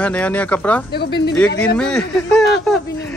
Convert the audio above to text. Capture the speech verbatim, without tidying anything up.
है नया नया कपड़ा देखो बिंदी एक दिन में।